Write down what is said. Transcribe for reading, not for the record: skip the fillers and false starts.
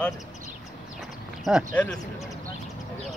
Hadi. Heh. El üstü.